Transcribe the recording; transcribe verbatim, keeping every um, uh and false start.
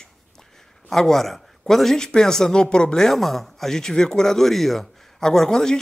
Agora, quando a gente pensa no problema, a gente vê curadoria. Agora, quando a gente